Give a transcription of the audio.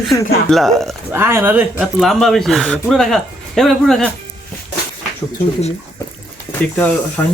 আয় না রে, এত লম্বা বেশি হয়েছে। পুরো রাখা, এবারে পুরো রাখা। কেকটা।